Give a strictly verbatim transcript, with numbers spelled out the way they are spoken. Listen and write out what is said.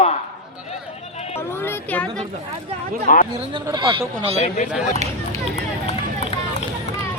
निरंजनकडे पाठव कोणाला.